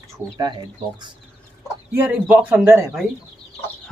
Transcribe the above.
छोटा है बॉक्स यार, एक बॉक्स अंदर है भाई।